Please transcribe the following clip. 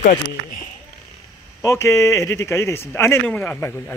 까지. 오케이, LED까지 되어 있습니다. 안에 너무 안 말고.